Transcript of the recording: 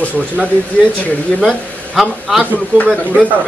सोचना दीजिए, छेड़िए मत, हम आके उनको मैं तुरंत।